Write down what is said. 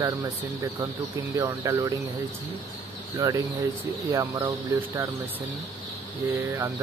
Machine ଦେଖନ୍ତୁ କେମିତି ଅଣ୍ଡା ଲୋଡ଼ିଂ ହେଇଛି। ଇଏ ଆମର blue star machine. ଇଏ।